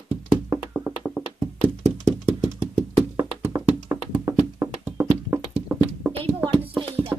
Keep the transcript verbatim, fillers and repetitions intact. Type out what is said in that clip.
பெரியப்பா உடஞ்சிச்சுன்னா எழுதிட்டாங்க.